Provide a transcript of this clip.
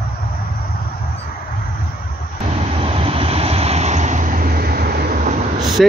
(no speech)